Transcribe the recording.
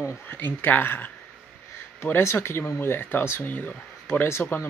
encaja. Por eso es que yo me mudé a Estados Unidos. Por eso cuando